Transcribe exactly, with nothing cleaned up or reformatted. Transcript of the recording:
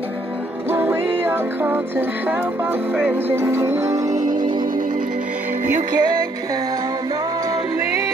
When we are called to help our friends in need, you can count on me.